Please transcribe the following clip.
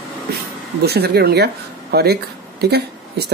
Boosting circuit बन गया और एक, ठीक है, इस।